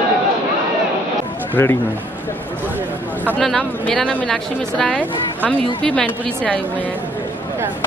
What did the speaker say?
Ready हैं। अपना नाम, मेरा नाम मीनाक्षी मिश्रा है। हम यूपी मैनपुरी से आए हुए हैं।